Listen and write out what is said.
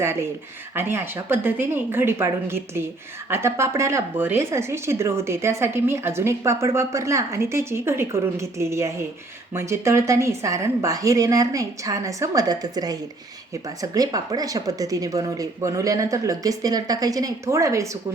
चालेल. आणि अशा पद्धतीने घडी पाडून घेतली. आता पापडाला बरेच असे छिद्र होते, त्यासाठी मी अजून एक पापड वापरला आणि त्याची घडी करून घेतलेली आहे. म्हणजे तळताना सारण बाहेर येणार नाही, छान असं मधातच राहील. हे पहा, सगळे पापड अशा पद्धतीने बनवले. बनवल्यानंतर लगेच तेलात टाकायचे नाही, थोडा वेळ सुकून.